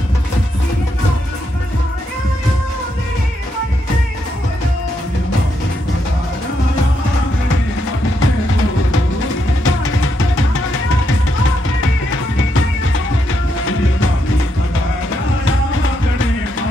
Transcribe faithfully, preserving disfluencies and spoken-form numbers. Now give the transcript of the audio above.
(no speech)